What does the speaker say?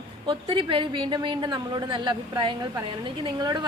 ഒത്തിരി പേര് വീണ്ടും വീണ്ടും നമ്മളോട് നല്ല അഭിപ്രായങ്ങൾ പറയാറുണ്ട്. എനിക്ക് നിങ്ങളോട്.